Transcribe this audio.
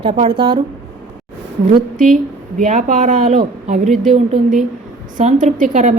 బయటపడతారు. వృత్తి వ్యాపారాల్లో అభివృద్ధి ఉంటుంది. సంతృప్తికరమైన.